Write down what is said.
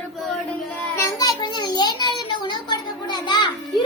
நங்காய் குழந்தை 7 நாள் உணவு கொடுக்க கூடாதா?